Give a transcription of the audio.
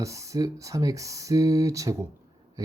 3x 제곱.